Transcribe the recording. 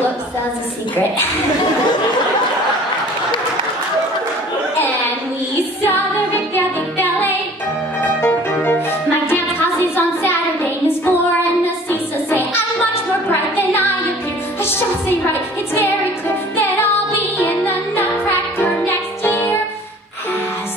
Whoops, that was a secret. And we saw the Big Ballet. My dance class is on Saturday. Miss Flora and Miss Cecil say I'm much more bright than I appear. I shall say right, it's very clear that I'll be in the Nutcracker next year. As